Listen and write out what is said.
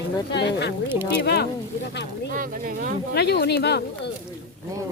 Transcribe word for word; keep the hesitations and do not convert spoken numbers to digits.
เบิดเลยพี่น้อง นี่บ่ แล้วอยู่นี่บ่